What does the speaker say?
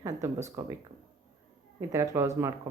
ಅದು ತುಂಬಿಸ್ಕೋಬೇಕು. ಈ ಥರ ಕ್ಲೋಸ್ ಮಾಡ್ಕೊ.